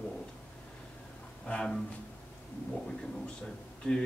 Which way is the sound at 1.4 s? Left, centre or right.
Centre.